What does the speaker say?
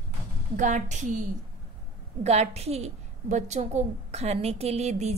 गाठी, गाठी बच्चों को खाने के लिए दी।